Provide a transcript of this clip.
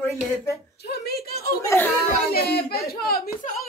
Lepe. Chomi ka o be lepe chomi so.